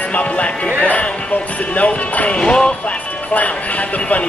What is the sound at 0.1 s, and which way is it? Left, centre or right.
Speech, left.